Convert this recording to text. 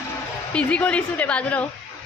Physico दिसू दे बाजूला हो.